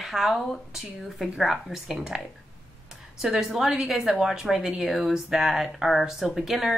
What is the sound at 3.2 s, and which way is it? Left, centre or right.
A woman's voice, centre.